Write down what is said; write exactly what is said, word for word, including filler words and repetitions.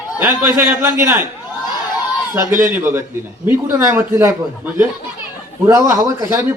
यान पैसे घेतला की नाही? सगळ्यांनी बघितली नाही. मी कुठं नाही म्हटलेलं आहे पण. म्हणजे? पुरावा हवं कशाला मी.